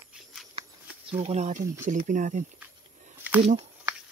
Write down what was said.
Subukan natin, silipin natin. Yun, no.